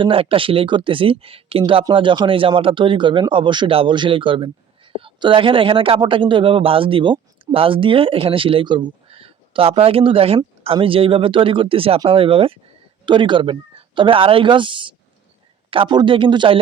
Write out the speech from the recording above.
জন্য একটা সেলাই করতেছি, কিন্তু আপনারা যখন এই জামাটা তৈরি করবেন অবশ্যই ডাবল সেলাই করবেন। তো দেখেন এখানে কাপড়টা কিন্তু এভাবে ভাঁজ দিব, ভাঁজ দিয়ে এখানে সেলাই করব। তো আপনারা কিন্তু দেখেন আমি যেইভাবে তৈরি করতেছি আপনারা এইভাবে তৈরি করবেন। তবে 2.5 গজ কাপড় দিয়ে কিন্তু চাইলে।